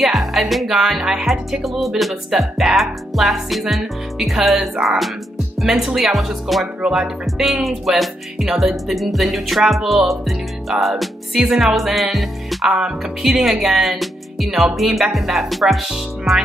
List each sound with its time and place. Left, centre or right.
0.0 s music: centre
6.8 s speech: centre
7.6 s music: centre
12.6 s speech: centre
13.2 s music: centre